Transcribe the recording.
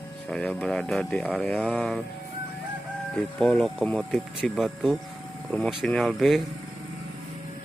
Saya berada di areal Depo Lokomotif Cibatu, rumah sinyal B.